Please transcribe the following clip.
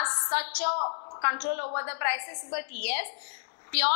Such a control over the prices, but yes, pure.